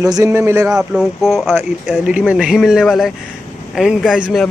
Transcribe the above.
Halogen में मिलेगा आप लोगों को, LED में नहीं मिलने वाला है। एंड गाइज मैं अभी